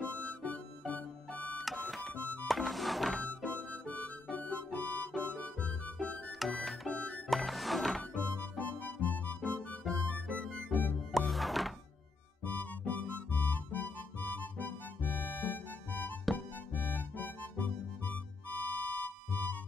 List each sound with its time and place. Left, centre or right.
0.0 s music: left
1.6 s music: centre
2.1 s music: left
2.4 s music: centre
3.3 s harmonica: left
5.2 s music: left
6.4 s music: centre
6.9 s music: left
7.2 s music: centre
8.4 s music: left
9.4 s music: left
11.1 s music: centre
12.4 s music: left